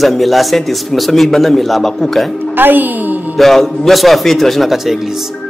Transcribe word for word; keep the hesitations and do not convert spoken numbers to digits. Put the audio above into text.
Amela Saint Esprit, maso mibanda amela bakuka. Ai. Donc nyonso afe étranger na kati ya église.